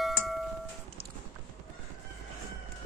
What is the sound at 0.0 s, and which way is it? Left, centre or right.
Music, centre.